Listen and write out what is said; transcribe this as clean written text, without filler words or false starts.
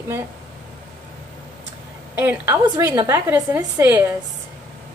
And I was reading the back of this and it says,